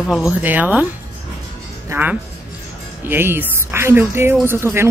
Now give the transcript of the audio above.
O valor dela, tá? E é isso. Ai, meu Deus, eu tô vendo.